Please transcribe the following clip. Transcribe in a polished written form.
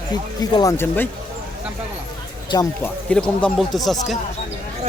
কি কি কলা আনছেন ভাই? চাম্পা। কিরকম দাম বলতেছে আজকে?